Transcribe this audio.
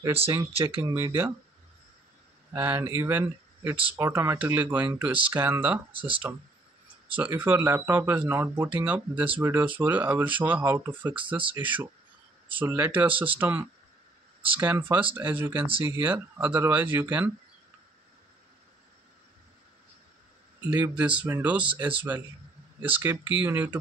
It's saying checking media, and even it's automatically going to scan the system. So if your laptop is not booting up, this video is for you. I will show you how to fix this issue. So let your system scan first, as you can see here. Otherwise you can leave this windows as well. Escape key you need to